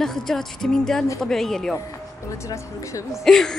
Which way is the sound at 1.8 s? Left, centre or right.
Left.